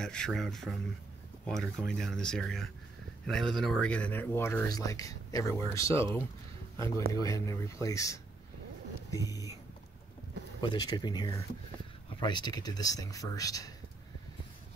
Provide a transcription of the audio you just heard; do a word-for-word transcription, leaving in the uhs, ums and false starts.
That shroud from water going down in this area. And I live in Oregon and water is like everywhere, so I'm going to go ahead and replace the weather stripping here. I'll probably stick it to this thing first.